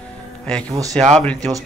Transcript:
Aí aqui você abre, ele tem os